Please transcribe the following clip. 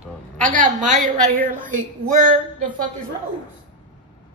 I got Maya right here. Like, where the fuck is Rose?